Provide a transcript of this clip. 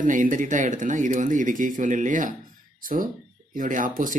நான் இந்த டீட்டா எடுத்தேன்னா இது வந்து இதுக்கு ஈக்குவல் இல்லையா? ஸோ இதோடைய ஆப்போசிட்.